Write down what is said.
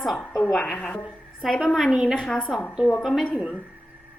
2 ตัวนะคะ ไซส์ประมาณนี้นะคะ 2 ตัวก็ไม่ถึง